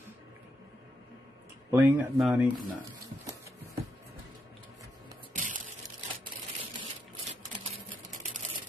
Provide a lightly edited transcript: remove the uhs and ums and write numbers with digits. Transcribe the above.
Bling 99.